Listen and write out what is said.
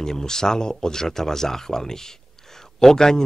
Njemu salo od žrtava zahvalnih. Oganj.